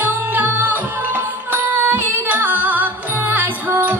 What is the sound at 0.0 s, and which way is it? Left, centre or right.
Music, right.